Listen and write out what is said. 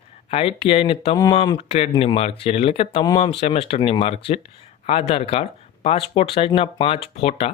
આઈટીઆઈની તમામ ટ્રેડની માર્કશીટ, એટલે કે તમામ સેમેસ્ટરની માર્કશીટ, આધાર કાર્ડ, પાસપોર્ટ સાઇઝના 5 ફોટા.